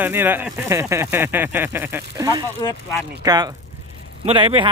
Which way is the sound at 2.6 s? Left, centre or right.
Centre.